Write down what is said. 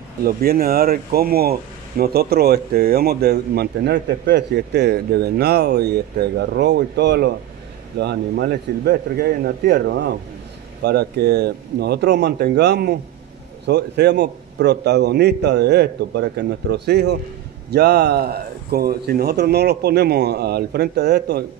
Los viene a dar cómo nosotros debemos de mantener esta especie, de venado y garrobo y todos los animales silvestres que hay en la tierra, ¿no? Para que nosotros mantengamos, seamos protagonistas de esto, para que nuestros hijos ya, si nosotros no los ponemos al frente de esto,